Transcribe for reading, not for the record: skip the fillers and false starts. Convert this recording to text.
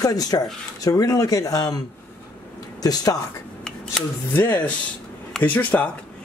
Go ahead and start. So we're going to look at the stock. So this is your stock.